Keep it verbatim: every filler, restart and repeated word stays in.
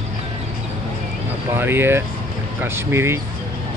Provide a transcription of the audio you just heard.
आप आ रही है कश्मीरी।